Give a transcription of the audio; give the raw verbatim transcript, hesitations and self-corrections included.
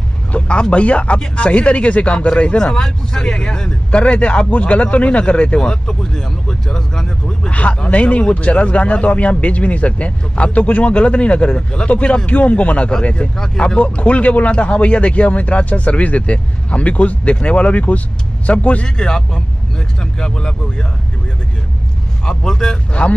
तो आप भैया आप सही तरीके से काम कर रहे थे ना? सवाल पूछा गया क्या? नहीं, नहीं। कर रहे थे आप, कुछ गलत तो नहीं ना कर रहे थे वहाँ? गलत तो कुछ नहीं, हम लोग कोई चरस गांजा थोड़ी बेच हाँ, नहीं नहीं, वो चरस गांजा तो आप यहाँ बेच भी नहीं सकते हैं। आप तो कुछ वहाँ गलत नहीं ना कर रहे थे, तो फिर आप क्यों हमको मना कर रहे थे? आपको खुल के बोलना था, हाँ भैया देखिए हम इतना अच्छा सर्विस देते हैं, हम भी खुश, देखने वाला भी खुश, सब कुछ। ठीक है। आप हम नेक्स्ट टाइम क्या बोला आपको भैया कि भैया देखिए आप बोलते हम।